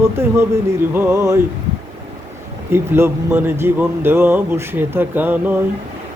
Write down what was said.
হতে হবে নির্ভয়। বিপ্লব মানে জীবন দেওয়া, বসে থাকা নয়।